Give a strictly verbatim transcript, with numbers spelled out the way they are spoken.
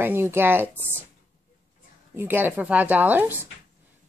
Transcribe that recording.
And you get, you get it for five dollars.